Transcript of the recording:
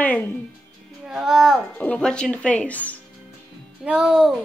No. I'm gonna punch you in the face. No.